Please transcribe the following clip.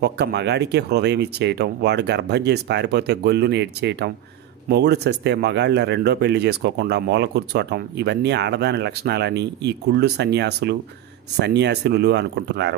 ఒక్క మగాడికే హృదయం ఇచ్చేయటం, వాడు గర్భం చేసి పారిపోతే గొల్లుని ఏడ్చేయటం, మొగుడు చస్తే మగాళ్ళ రెండో పెళ్లి చేసుకోకుండా మూల కూర్చోవటం, ఇవన్నీ ఆడదాని లక్షణాలని ఈ కుళ్ళు సన్యాసులు సన్యాసినులు అనుకుంటున్నారు.